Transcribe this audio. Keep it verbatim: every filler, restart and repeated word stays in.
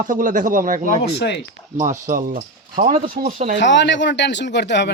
মাথাগুলো দেখাবো আমরা এখন নাকি? অবশ্যই। মাশাআল্লাহ, খাওয়ানো তো সমস্যা নাই। খাওয়া নিয়ে কোনো টেনশন করতে হবে।